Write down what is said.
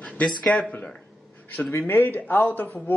The scapular should be made out of